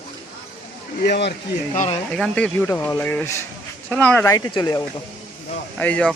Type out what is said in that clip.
আবার কি? এখান থেকে ভিউটা ভালো লাগে বেশ। চলো আমরা রাইটে চলে যাবো তো। এই যে।